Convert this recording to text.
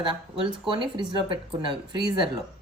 కదా, ఒలుచుకొని ఫ్రిడ్జ్లో పెట్టుకున్నవి, ఫ్రీజర్లో.